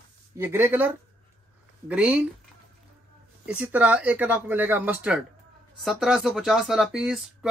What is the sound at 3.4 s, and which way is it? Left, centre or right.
Speech, centre.